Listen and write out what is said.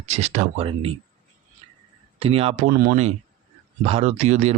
চেষ্টাও করেননি। তিনি আপন মনে ভারতীয়দের।